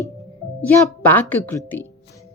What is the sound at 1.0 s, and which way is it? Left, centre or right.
Speech, centre.